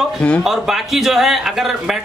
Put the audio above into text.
और बाकी जो है अगर।